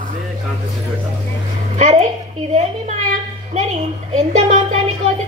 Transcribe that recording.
అరే ఇదేమి మాయా, నేను ఎంత మాంసాన్ని కోసి